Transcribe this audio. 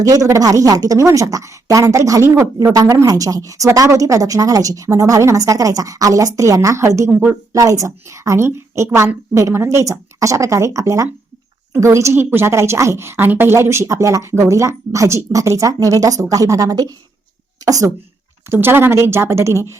दुर्गे दुर्घट भारी ही आरती तुम्ही म्हणू शकता. त्यानंतर घालीन लोटांगण म्हणायची आहे. स्वतःभोवती प्रदक्षिणा घालायची, मनोभावे नमस्कार करायचा. आलेल्या स्त्रियांना हळदी कुंकू लावायचं आणि एक वाण भेट म्हणून द्यायचं. अशा प्रकारे आपल्याला गौरीची ही पूजा करायची आहे. आणि पहिल्या दिवशी आपल्याला गौरीला भाजी भाकरीचा नैवेद्य असतो, काही भागामध्ये असतो. तुमच्या भागामध्ये ज्या पद्धतीने.